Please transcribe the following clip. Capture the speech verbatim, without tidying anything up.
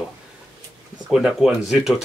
Kwenda kuwa nzito.